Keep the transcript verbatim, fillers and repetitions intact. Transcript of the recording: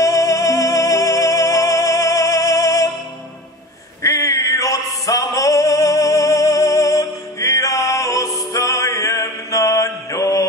I od samog ja ostajem na njoj.